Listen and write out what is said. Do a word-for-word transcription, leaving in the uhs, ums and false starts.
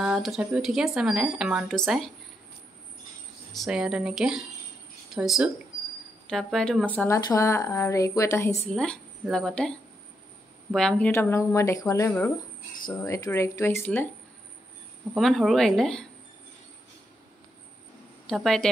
তথাপিও ঠিকে আছে মানে এমাউণ্টটো চাই। চ' ইয়াত এনেকৈ থৈছোঁ। তাৰপৰা এইটো মছলা থোৱা ৰেকো এটা আহিছিলে লগতে। বৈয়ামখিনিতো আপোনালোকক মই দেখুৱালোৱে বাৰু। চ' এইটো ৰেকটো আহিছিলে, অকণমান সৰু আহিলে। তাৰপৰা।